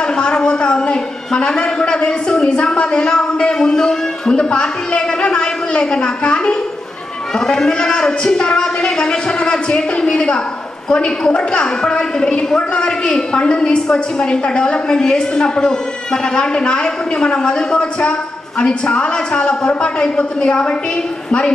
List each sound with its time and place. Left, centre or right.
0.0 s a man's voice: centre